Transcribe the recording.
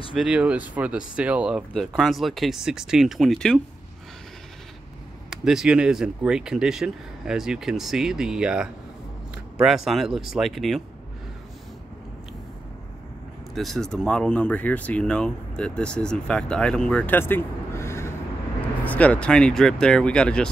This video is for the sale of the Kranzle K1622. This unit is in great condition. As you can see, the brass on it looks like new. This is the model number here, so you know that this is in fact the item we're testing. It's got a tiny drip there. We got to just